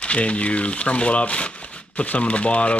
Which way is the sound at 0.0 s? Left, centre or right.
Left.